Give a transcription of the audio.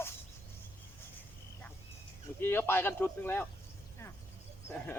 เมื่อกี้ก็ไปกันชุดหนึ่งแล้ว